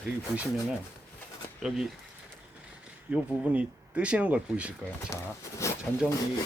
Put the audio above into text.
여기 보시면은 여기 이 부분이 뜨시는 걸 보이실 거예요. 자, 전정기.